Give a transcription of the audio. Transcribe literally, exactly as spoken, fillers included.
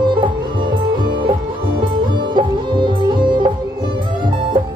(no speech)